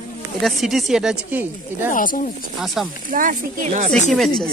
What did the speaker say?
এটা সিটিসি, এটা হচ্ছে কি? এটা আসাম, সিকিমের।